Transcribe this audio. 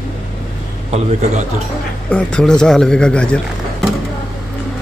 हलवे का गाजर, थोड़ा सा हलवे का गाजर।